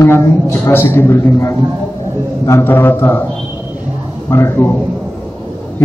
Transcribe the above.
కానీ, capacity building కానీ, దాని తర్వాత మనకు.